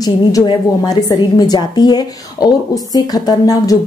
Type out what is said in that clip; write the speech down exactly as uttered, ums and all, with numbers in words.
चीनी जो है वो हमारे शरीर में जाती है और उससे खतरनाक जो।